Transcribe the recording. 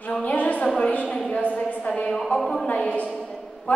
Żołnierze z okolicznych wiosek stawiają opór najeźdźcy.